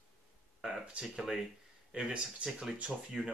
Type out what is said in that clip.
If it's a particularly tough unit.